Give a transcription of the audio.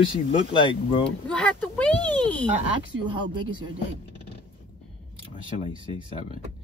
She look like, bro? You have to wait. I asked you how big is your dick. I should like 6, 7.